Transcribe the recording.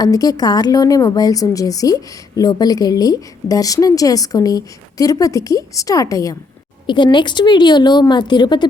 అందుకే కార్లోనే మొబైల్స్ ఉంచేసి లోపలికి వెళ్ళి దర్శనం చేసుకుని తిరుపతికి స్టార్ట్ అయ్యాం. ఇక నెక్స్ట్ వీడియోలో మా తిరుపతి.